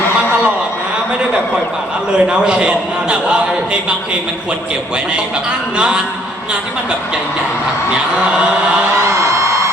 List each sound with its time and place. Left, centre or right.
2.1 s a man's voice: centre
5.7 s a man's voice: centre